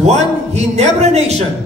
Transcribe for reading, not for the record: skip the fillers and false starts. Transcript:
One Ginebra Nation.